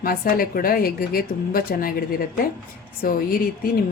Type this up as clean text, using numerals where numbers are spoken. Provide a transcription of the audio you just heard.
ಮಸಾಲೆ ಕೂಡ ಎಗ್ಗೆ ತುಂಬ ಚೆನ್ನಾಗಿ ಹಿಡ್ದಿರುತ್ತೆ. ಸೊ ಈ ರೀತಿ ನಿಮ್ಮ.